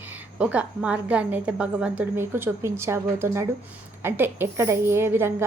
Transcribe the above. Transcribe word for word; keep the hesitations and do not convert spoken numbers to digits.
ఒక మార్గాన్ని అయితే భగవంతుడు మీకు చూపించబోతున్నాడు. అంటే ఎక్కడ ఏ విధంగా.